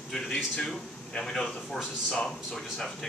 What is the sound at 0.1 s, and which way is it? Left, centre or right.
A man's voice, centre.